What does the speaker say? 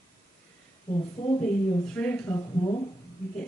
Wall 4 being your 3 o'clock wall, you get